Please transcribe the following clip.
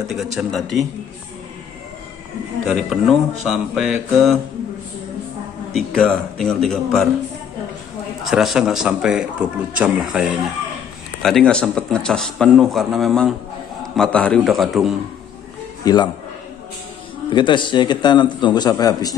3 jam tadi, dari penuh sampai ke 3, tinggal 3 bar. Saya rasa nggak sampai 20 jam lah kayaknya. Tadi nggak sempet ngecas penuh karena memang matahari udah kadung hilang. Begitu ya, kita nanti tunggu sampai habis.